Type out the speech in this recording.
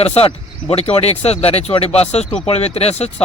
60, बोडकेवाडी 61, दरेचवाडी 62, उपळवे 63.